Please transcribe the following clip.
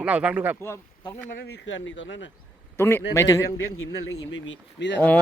เล่าให้ฟังดูครับ เพราะว่าตรงนั้นมันไม่มีเขื่อนนี่ตรงนั้นน่ะ ตรงนี้หมายถึง เลี้ยงหินนั่นเลี้ยงหินไม่มีมีแต่ อ๋อ